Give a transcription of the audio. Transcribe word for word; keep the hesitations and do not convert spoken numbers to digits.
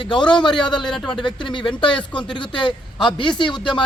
గౌరవ మర్యాదలు లేనటువంటి వ్యక్తిని మీ వెంట వేసుకొని తిరిగితే ఆ బీసీ ఉద్యమాన్ని.